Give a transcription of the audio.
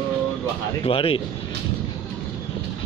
2 hari. 2 hari.